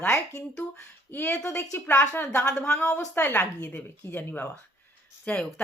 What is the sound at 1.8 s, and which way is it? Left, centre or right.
Speech, left.